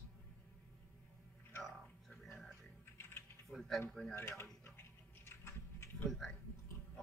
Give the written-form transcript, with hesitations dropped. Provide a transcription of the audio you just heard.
Sabihin na natin, full time kunyari ako dito. Full time.